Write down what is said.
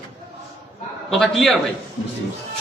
কথা ক্লিয়ার ভাই?